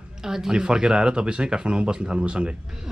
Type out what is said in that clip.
अनि फर्केर आएर तपाईँ चाहिँ काठमाडौँमा बस्न थाल्नुभयो सँगै।